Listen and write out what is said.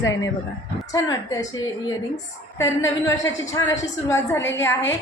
Design आहे बघा, छान वाटते असे इयरिंग्स. तर नवीन वर्षाची छान अशी सुरुवात झालेली आहे.